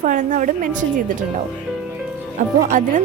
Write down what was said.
ആണെന്ന് അവിടെ മെൻഷൻ ചെയ്തിട്ടുണ്ടാവും. അപ്പോൾ അതിന്.